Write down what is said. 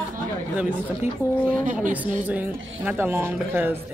We're gonna be meeting some people. I'll be snoozing. Not that long because